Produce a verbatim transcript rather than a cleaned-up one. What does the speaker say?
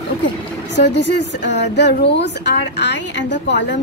Okay, so this is uh, the rows are I and the columns.